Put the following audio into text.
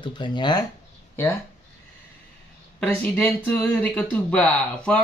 Tubanya ya. Presiden to Rico Tuba.